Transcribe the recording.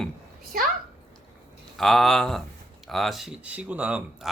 셔? 아, 시구나.